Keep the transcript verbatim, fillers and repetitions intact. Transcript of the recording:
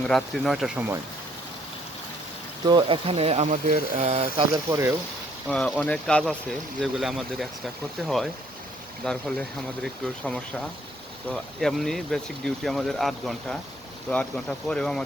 রাত্রি নয়টার সময়। তো এখানে আমাদের কাজের পরেও অনেক কাজ আছে যেগুলো আমাদের এক্সট্রা করতে হয়, যার ফলে আমাদের একটু সমস্যা। তো এমনি বেসিক ডিউটি আমাদের আট ঘন্টা, তো আট ঘন্টা পরেও আমাদের।